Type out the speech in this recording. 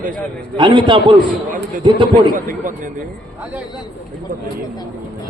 Anvitha bulls Diddupudi.